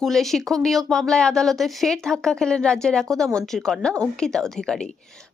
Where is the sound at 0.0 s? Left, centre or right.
Centre.